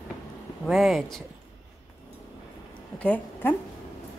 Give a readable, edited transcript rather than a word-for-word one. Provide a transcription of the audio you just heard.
Wait. Okay, come.